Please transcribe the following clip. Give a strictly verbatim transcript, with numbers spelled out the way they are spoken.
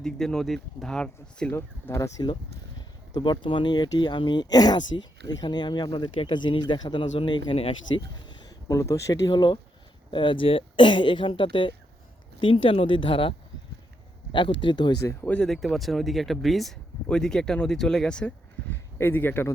দিক দিয়ে নদীর ধার ছিল, ধারা ছিল। তো বর্তমানে এটি আমি আছি এখানে। আমি আপনাদেরকে একটা জিনিস দেখানোর জন্য এখানে আসছি মূলত, সেটি হলো যে এখানটাতে তিনটা নদীর ধারা একত্রিত হয়েছে। ওই যে দেখতে পাচ্ছেন ওইদিকে একটা ব্রিজ, ওইদিকে একটা নদী চলে গেছে, এইদিকে একটা নদী।